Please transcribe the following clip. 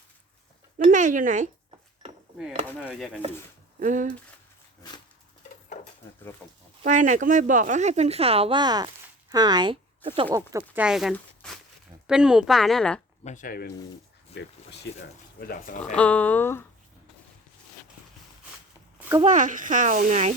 แล้วแม่อยู่ไหน แม่เขาน่าจะแยกกันอยู่ อืม น่าจะรถของเขา ไปไหนก็ไม่บอกแล้วให้เป็นข่าวว่าหายก็ตกอกตกใจกัน เป็นหมูป่าเนี่ยเหรอ ไม่ใช่เป็นเด็กชิดอ่ะมาจากสังกะแพง อ๋อ ก็ว่าข่าวไง